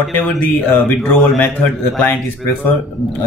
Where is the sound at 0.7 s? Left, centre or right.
Left.